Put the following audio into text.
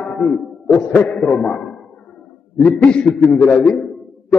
Αυτή ως έκτρωμα. Λυπήσου την δηλαδή. Και